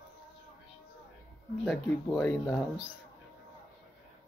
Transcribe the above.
Lucky boy in the house.